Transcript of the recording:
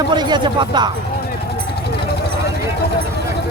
পড়ে গিয়েছে পদ্মা।